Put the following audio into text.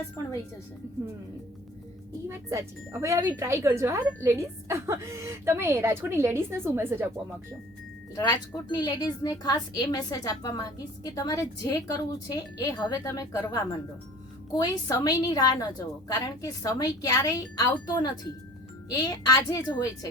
પણ વહી જશે. એ વાત સાચી. હવે આવી ટ્રાય કરજો હા લેડીઝ. તમે રાજકોટની લેડીઝને શું મેસેજ આપવા માંગશો? રાજકોટની લેડીઝને ખાસ એ મેસેજ આપવા માંગીશ કે તમારે જે કરવું છે એ હવે તમે કરવા માંડો. કોઈ સમયની રાહ ન જુઓ, કારણ કે સમય ક્યારેય આવતો નથી, એ આજે જ હોય છે.